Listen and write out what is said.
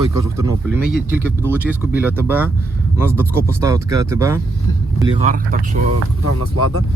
Ой, кажу, в Тернополі. Ми є тільки в Підволочиську біля АТБ. У нас Дацько поставив таке АТБ. Олігарх, так що там у нас влада.